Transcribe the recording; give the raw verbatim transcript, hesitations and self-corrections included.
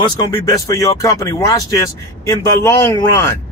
What's gonna be best for your company? Watch this in the long run.